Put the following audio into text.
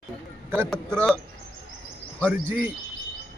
पत्र फर्जी।